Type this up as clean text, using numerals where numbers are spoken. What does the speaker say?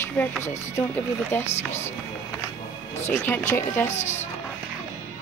Purchases, they don't give you the discs, so you can't check the discs.